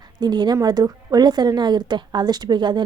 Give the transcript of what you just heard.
ನೀನು ಏನೇ ಮಾಡಿದ್ರು ಒಳ್ಳೆ ಥರನೇ ಆಗಿರುತ್ತೆ. ಆದಷ್ಟು ಬೇಗ ಅದೆಲ್ಲ.